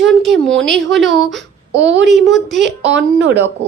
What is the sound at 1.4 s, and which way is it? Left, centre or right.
Speech, right.